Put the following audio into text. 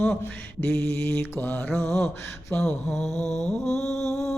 ดีกว่ารอเฝ้าหอ